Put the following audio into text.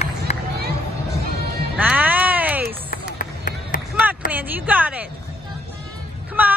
Nice. Come on, Clancy, you got it. Come on.